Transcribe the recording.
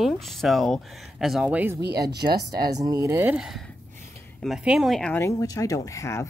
So as always, we adjust as needed. And my family outing, which I don't have.